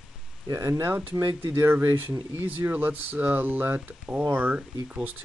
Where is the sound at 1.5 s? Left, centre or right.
Right.